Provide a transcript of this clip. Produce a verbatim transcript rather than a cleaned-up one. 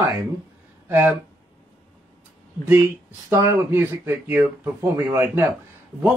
Um, the style of music that you're performing right now, what